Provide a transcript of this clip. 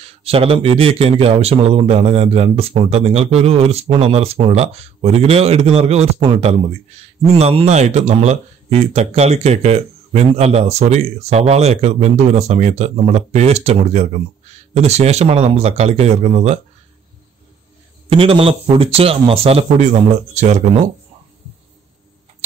ശകലം എരിയൊക്കെ എനിക്ക് ആവശ്യമുള്ളത് കൊണ്ടാണ് ഞാൻ 2 സ്പൂൺ ഇട്ടത്. നിങ്ങൾക്കൊരു 1 സ്പൂൺ 1.5 സ്പൂൺ ഇടാം. 1 കിലോ എടുക്കുന്നവർക്ക് 1 സ്പൂൺ ഇട്ടാൽ മതി. ഇനി നന്നായിട്ട് നമ്മൾ ഈ തക്കാളിക്കൊക്കെ സവാളയൊക്കെ വെന്ത് വരുന്ന സമയത്ത് നമ്മുടെ പേസ്റ്റ് അങ്ങോട്ട് ചേർക്കുന്നു. ഇതിന് ശേഷമാണ് നമ്മൾ തക്കാളിക്ക ചേർക്കുന്നത്. പിന്നീട് നമ്മൾ പൊടിച്ച മസാലപ്പൊടി നമ്മൾ ചേർക്കുന്നു.